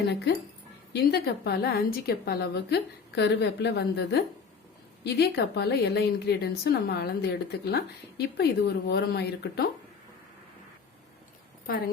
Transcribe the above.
எனக்கு இந்த கப்பால் 5 கப் அளவுக்கு கருவேப்பிலை வந்தது. இதே கப்பால் எல்லா இன்க்ரீடியன்ஸும் நம்ம அளந்து எடுத்துக்கலாம். இப்போ இது ஒரு ஓரமாக இருக்கட்டும். பாருங்க.